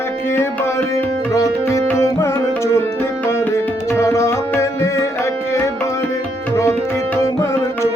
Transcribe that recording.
একেবারে রথ কি তোমার চলতে পারে? ছাড়া পেলে একেবারে রথ কি তোমার।